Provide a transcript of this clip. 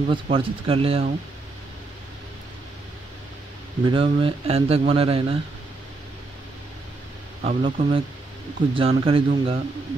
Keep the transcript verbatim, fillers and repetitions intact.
बस परचेज कर लिया हूँ। वीडियो में एंड तक बने रहना, आप लोग को मैं कुछ जानकारी दूंगा।